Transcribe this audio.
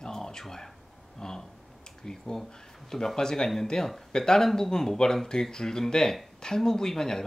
좋아요. 그리고 또 몇 가지가 있는데요. 그러니까 다른 부분 모발은 되게 굵은데 탈모 부위만 얇아.